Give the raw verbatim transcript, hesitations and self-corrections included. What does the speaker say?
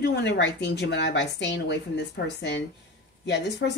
Doing the right thing, Gemini, by staying away from this person. Yeah, this person.